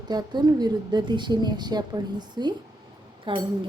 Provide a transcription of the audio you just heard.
त्यातून विरुद्ध दिशेने अशी आपण ही सुई काढून.